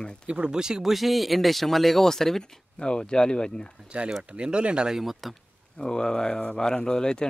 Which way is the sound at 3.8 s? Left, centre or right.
Right.